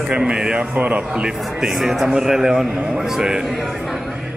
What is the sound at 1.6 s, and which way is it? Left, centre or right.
A man's voice, centre.